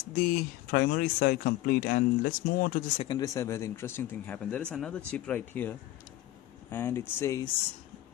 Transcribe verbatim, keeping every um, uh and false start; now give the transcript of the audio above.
The primary side complete, and let's move on to the secondary side where the interesting thing happened. There is another chip right here, and it says